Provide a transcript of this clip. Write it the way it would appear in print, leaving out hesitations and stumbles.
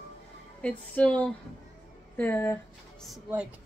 It's still the like